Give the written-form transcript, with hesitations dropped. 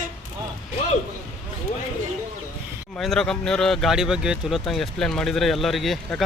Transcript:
ಮಹೀಂದ್ರ ಕಂಪ್ನಿಯವರು ಗಾಡಿ ಬಗ್ಗೆ ಚಲೋ ತಂಗೆ ಎಕ್ಸ್ಪ್ಲೇನ್ ಮಾಡಿದ್ರೆ ಎಲ್ಲರಿಗೆ. ಯಾಕಂದ್ರೆ.